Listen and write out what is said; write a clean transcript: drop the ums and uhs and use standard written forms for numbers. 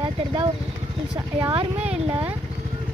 தெரியுதா? யாருமே இல்லை.